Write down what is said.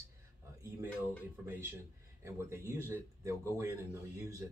email information. And what they use it, they'll go in and they'll use it.